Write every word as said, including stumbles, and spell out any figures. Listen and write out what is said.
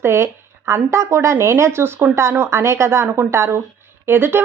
అంతా కూడా నేనే చూసుకుంటాను అనే కదా అనుకుంటారు. ఎదుటి.